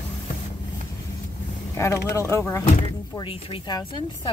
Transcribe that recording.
Got a little over 143,000.